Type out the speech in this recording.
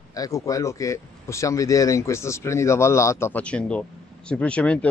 Ecco quello che possiamo vedere in questa splendida vallata facendo semplicemente